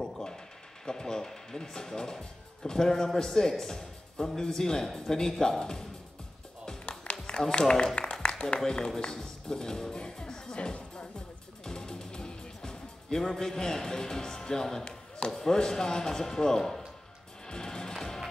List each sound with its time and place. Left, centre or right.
0.0 s a sound: centre
0.8 s speech: centre
6.6 s music: centre
7.5 s speech: centre
11.6 s music: centre
14.9 s chop: left
15.3 s speech: centre
17.5 s music: centre